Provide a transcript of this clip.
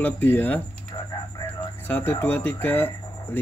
Lebih ya. 1 2 3.